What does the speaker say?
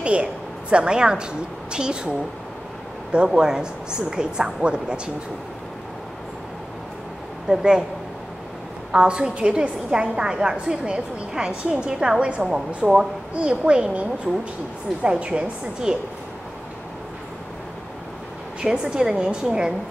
点怎么样剔除，德国人是不是可以掌握的比较清楚？对不对？啊，所以绝对是1加1大于2。所以同学注意看，现阶段为什么我们说议会民主体制在全世界，全世界的年轻人。